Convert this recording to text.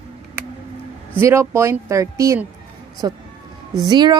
0.13. So, 0.